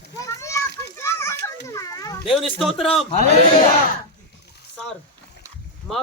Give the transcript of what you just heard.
దేవుని స్తోత్రం. సార్.